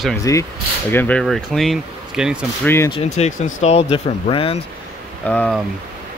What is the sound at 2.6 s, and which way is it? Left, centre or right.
Speech, centre.